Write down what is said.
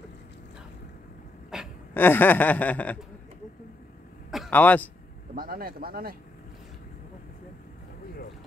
Awas. Temak nane, temak nane.